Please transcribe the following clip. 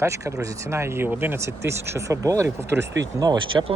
Тачка, друзі, ціна її 11 600 доларів. Повторюсь, стоїть нове щеплення.